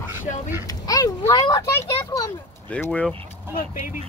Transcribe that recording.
Shelby. Hey, why won't take this one? They will. Look, baby.